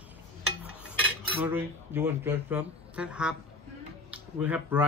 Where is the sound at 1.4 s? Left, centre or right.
Centre.